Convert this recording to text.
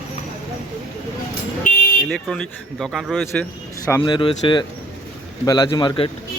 Electronic দোকান রয়েছে, সামনে রয়েছে বালাজি মার্কেট।